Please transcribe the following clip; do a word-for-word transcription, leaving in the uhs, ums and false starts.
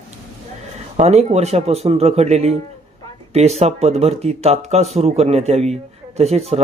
अनेक वर्षापासून रखडलेली पेसा पदभरती तात्काळ सुरू करण्यात यावी. तसेच.